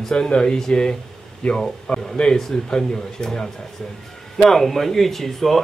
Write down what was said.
生了一些有类似喷流的现象产生。那我们预期说，